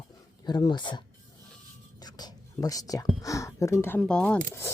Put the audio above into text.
이런 모습 이렇게 멋있죠? 요런데 한번.